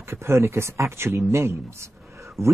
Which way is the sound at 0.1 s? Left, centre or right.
Right.